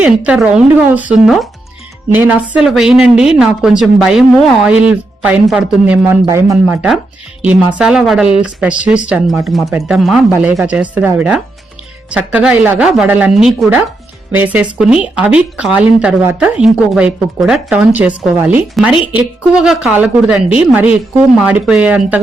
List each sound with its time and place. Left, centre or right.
0.0 s a woman's voice: centre